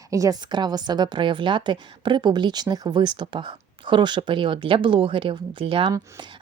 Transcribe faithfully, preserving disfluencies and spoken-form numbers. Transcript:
яскраво себе проявляти при публічних виступах. Хороший період для блогерів, для